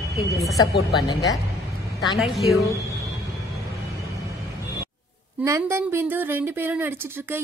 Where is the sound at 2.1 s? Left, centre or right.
Centre.